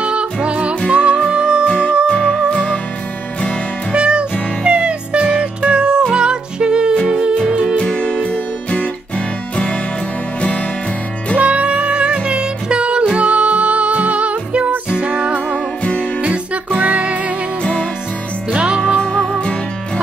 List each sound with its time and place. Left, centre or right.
0.0 s music: right
2.1 s music: centre
2.5 s music: left
3.9 s music: right
7.9 s music: left
11.3 s music: right
15.5 s music: left
16.8 s music: right
18.5 s music: right